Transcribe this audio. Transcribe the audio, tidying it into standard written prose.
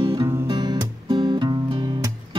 (no speech)